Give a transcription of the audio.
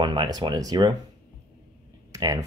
1 minus 1 is 0. And